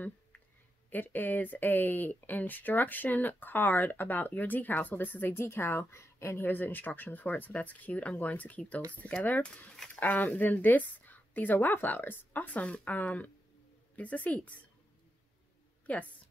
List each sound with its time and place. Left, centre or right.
0.8 s speech: left
6.4 s speech: left; by 9.8 s centre
9.9 s speech: left
15.9 s speech: left